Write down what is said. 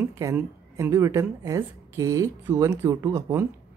Can be written as Ka Q1 Q2 upon.